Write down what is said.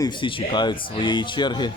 І всі чекають своєї черги.